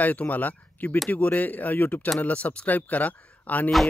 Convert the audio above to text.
आहे तुम्हाला की BT गोरे यूट्यूब चॅनलला सबस्क्राईब करा आणि.